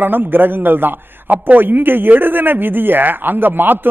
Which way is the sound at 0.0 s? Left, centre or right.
Right.